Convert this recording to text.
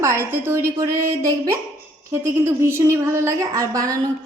বাড়িতে তৈরি করে দেখবেন, খেতে কিন্তু ভীষণই ভালো লাগে আর বানানো।